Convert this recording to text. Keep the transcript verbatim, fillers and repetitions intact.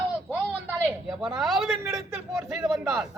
கோபம் வந்தாலே எவனாவது என்னிடத்தில் போர் செய்து வந்தால்.